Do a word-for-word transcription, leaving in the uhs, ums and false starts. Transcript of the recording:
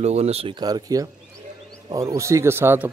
लोगों ने स्वीकार किया और उसी के साथ।